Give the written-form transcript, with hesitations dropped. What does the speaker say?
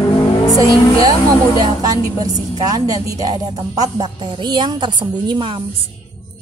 Sehingga memudahkan dibersihkan dan tidak ada tempat bakteri yang tersembunyi, Mams.